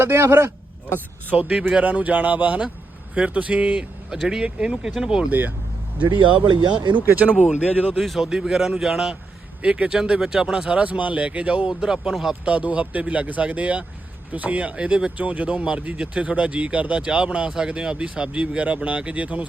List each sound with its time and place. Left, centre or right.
0.0 s speech: right
1.4 s speech: right
1.8 s speech: right
4.1 s speech: centre
5.3 s speech: right
6.0 s speech: right
7.9 s a man's voice: centre
8.2 s speech: centre
9.6 s speech: right
11.7 s speech: centre
12.5 s speech: right